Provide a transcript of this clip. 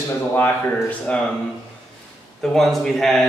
Of the lockers, the ones we had.